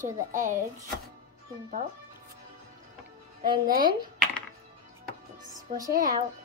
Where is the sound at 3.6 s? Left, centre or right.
Right.